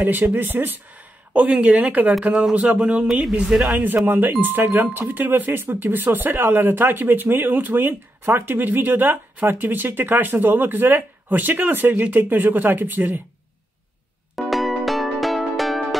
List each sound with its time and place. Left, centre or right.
0.0 s speech: right
1.3 s speech: right
3.7 s speech: right
14.3 s music: centre